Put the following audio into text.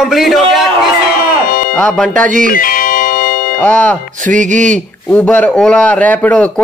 Complete हो गया। आ बंटा जी, आ Swiggy, Uber, ओला, रैपिडो।